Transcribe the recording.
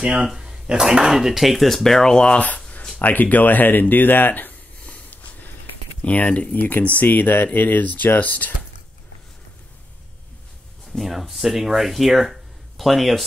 Down. If I needed to take this barrel off, I could go ahead and do that. And you can see that it is just, sitting right here. Plenty of